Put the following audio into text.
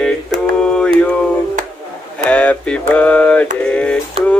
To you, happy birthday to.